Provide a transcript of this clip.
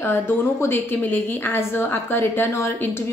दोनों को देख के मिलेगी, एज आपका रिटर्न और इंटरव्यू।